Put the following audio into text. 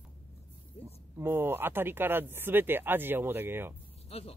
もう当たりから全てアジや思うだけよ。あ、そう。